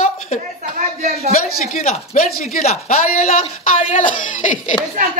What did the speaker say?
Ça va bien. Belle Shikina, Belle Shikina, aïe là, aïe là.